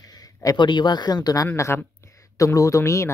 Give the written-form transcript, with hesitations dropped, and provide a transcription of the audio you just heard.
ไอพอดีว่าเครื่องตัวนั้นนะครับ ตรงรูตรงนี้นะ